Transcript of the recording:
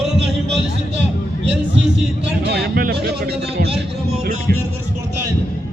ಅವರನ್ನ ಹಿಂಬಾಲಿಸುತ್ತಾ ಎನ್ಸಿಸಿ ತಂಡ MLA ಧ್ವಜವಂದನಾ ಕಾರ್ಯಕ್ರಮವನ್ನು ನೆರವೇರಿಸಿಕೊಡ್ತಾ ಇದೆ.